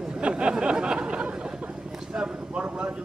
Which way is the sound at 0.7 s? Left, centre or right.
Right.